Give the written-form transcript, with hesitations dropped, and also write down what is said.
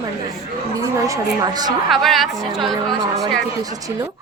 মানে দিদি নয়, সরি মাসি, খাবার আসছে, মানে আমার মামা বাড়ি থেকে এসেছিলো।